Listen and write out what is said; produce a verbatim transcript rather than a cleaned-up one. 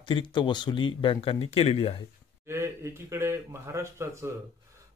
अतिरिक्त वसुली बँकांनी केलेली आहे. एकीकडे महाराष्ट्राचं.